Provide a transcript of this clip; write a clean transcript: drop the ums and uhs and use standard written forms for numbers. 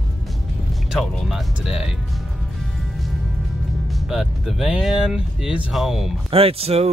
Total, not today. But the van is home. All right, so